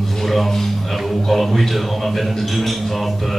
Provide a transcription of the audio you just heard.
Vooraan hebben we ook alle moeite om hem binnen te duwen van op.